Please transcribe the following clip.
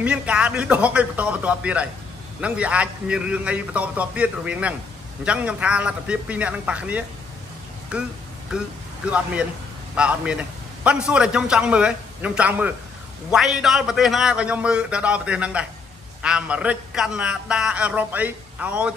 មានការឌឺដងអីបន្តបន្ទាប់ទៀតហើយហ្នឹងវាអាចមានរឿងអីបន្តបន្ទាប់ទៀតរវាងហ្នឹងអញ្ចឹងខ្ញុំថាលទ្ធភាពពីរនាក់ហ្នឹងប៉ះគ្នាគឺអត់មានបាទអត់មានទេប៉ិនសួរតែខ្ញុំចង់មើលខ្ញុំចង់មើលវាយដល់ប្រទេសណាក៏ខ្ញុំមើលទៅដល់ប្រទេសហ្នឹងដែរអាមេរិកកាណាដាអឺរ៉ុបអីឲ្យ។